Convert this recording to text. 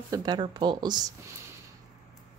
The better pulls.